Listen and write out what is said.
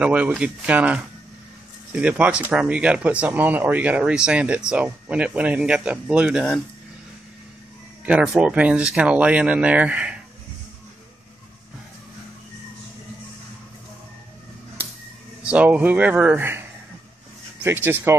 That way we could kind of see the epoxy primer, you got to put something on it or you got to resand it. So when it went ahead and got the blue done, got our floor pan just kind of laying in there. So whoever fixed this car.